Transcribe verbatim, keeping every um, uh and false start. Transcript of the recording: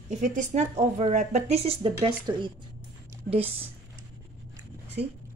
If it is not overripe, but this is the best to eat. This. See?